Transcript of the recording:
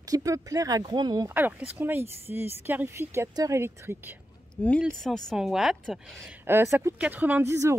Qui peut plaire à grand nombre. Alors, qu'est-ce qu'on a ici? Scarificateur électrique, 1500 watts. Ça coûte 90 €.